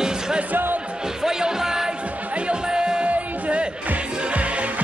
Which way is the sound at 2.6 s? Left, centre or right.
Right.